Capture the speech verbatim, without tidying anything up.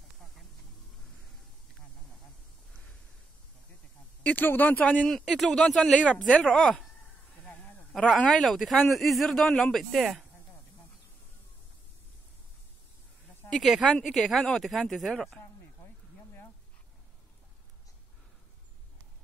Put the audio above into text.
I tluk don chuanin i tluk don chuan lei rap zel ro o. Ra ngai lo ti khan i zir don lom bai te. I ke khan i ke khan o ti khan ti zel ro.